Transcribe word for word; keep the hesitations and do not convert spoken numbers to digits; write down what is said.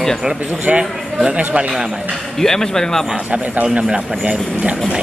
Ya. Klub itu saya U M S paling lama. U M S paling lama. Nah, sampai tahun enam delapan saya pindah ke.